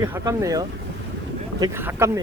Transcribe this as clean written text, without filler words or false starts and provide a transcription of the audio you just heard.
가깝네요. 되게 가깝네요.